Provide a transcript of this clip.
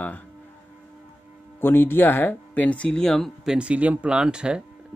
Conidia है, Penicillium plant है।